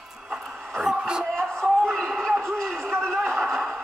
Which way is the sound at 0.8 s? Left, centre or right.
Centre.